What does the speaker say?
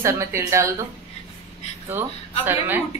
Sir में तेल डाल दो तो सर में।